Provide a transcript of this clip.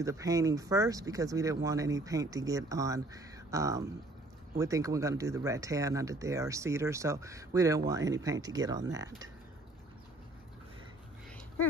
The painting first because we didn't want any paint to get on. We're thinking we're going to do the rattan under there or cedar, so we didn't want any paint to get on that.